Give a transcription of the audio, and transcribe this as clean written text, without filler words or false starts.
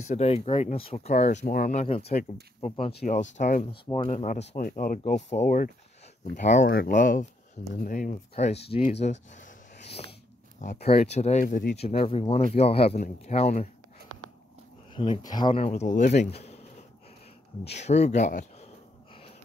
Today, greatness requires more. I'm not going to take a bunch of y'all's time this morning. I just want y'all to go forward in power and love in the name of Christ Jesus. I pray today that each and every one of y'all have an encounter with a living and true God.